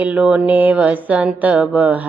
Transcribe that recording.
લોને વસંત.